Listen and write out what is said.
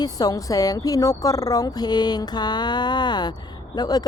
ตย์ส่องแสงพี่นกก็ร้องเพลงค่ะ แล้วเอ้ย